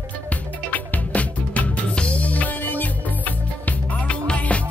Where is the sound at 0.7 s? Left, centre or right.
Left.